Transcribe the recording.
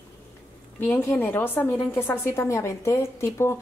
Bien generosa, miren qué salsita me aventé, tipo